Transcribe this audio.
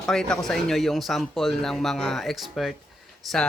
Pakita ko sa inyo yung sample ng mga expert sa